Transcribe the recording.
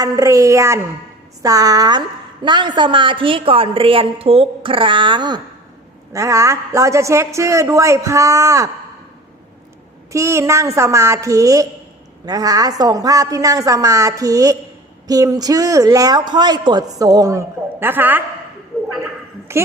เรียน 3. นั่งสมาธิก่อนเรียนทุกครั้ง นะคะ เราจะเช็คชื่อด้วยภาพ ที่นั่งสมาธิ นะคะ ส่งภาพที่นั่งสมาธิ พิมพ์ชื่อแล้วค่อยกดส่งนะคะ